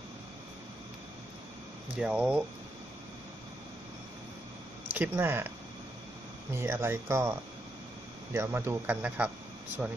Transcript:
เดี๋ยว คลิปหน้า มีอะไรก็ เดี๋ยวมาดูกันนะครับ ส่วน